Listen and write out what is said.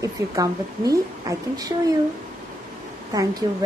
If you come with me, I can show you. Thank you.